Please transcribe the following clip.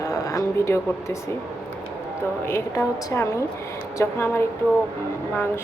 আমি ভিডিও করতেছি। তো এটা হচ্ছে আমি যখন আমার একটু মাংস।